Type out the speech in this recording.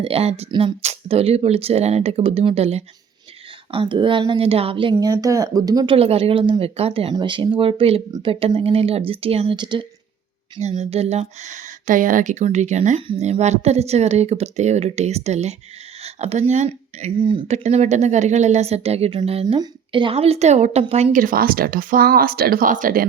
തൊലി പൊളിച്ച് വരാനായിട്ടൊക്കെ ബുദ്ധിമുട്ടല്ലേ. അത് കാരണം ഞാൻ രാവിലെ ഇങ്ങനത്തെ ബുദ്ധിമുട്ടുള്ള കറികളൊന്നും വെക്കാത്തതാണ്. പക്ഷേ ഇന്ന് കുഴപ്പമില്ല, പെട്ടെന്ന് എങ്ങനെയെങ്കിലും അഡ്ജസ്റ്റ് ചെയ്യാമെന്ന് വെച്ചിട്ട് ഞാനിതെല്ലാം തയ്യാറാക്കിക്കൊണ്ടിരിക്കുകയാണ്. വറുത്തരച്ച കറിയൊക്കെ പ്രത്യേക ഒരു ടേസ്റ്റല്ലേ. അപ്പം ഞാൻ പെട്ടെന്ന് പെട്ടെന്ന് കറികളെല്ലാം സെറ്റാക്കിയിട്ടുണ്ടായിരുന്നു. രാവിലത്തെ ഓട്ടം ഭയങ്കര ഫാസ്റ്റാട്ടോ, ഫാസ്റ്റായിട്ട് ഫാസ്റ്റായിട്ട് ഞാൻ.